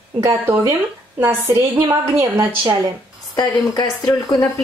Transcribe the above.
Готовим на среднем огне вначале. Ставим кастрюльку на плиту.